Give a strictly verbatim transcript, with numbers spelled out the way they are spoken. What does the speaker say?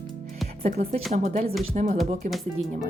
Це класична модель з зручними глибокими сидіннями.